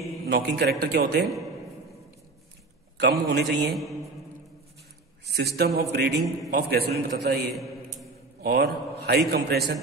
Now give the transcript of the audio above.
Knocking character क्या होते हैं, कम होने चाहिए। System of grading of gasoline बताता है ये, और हाई कंप्रेशन।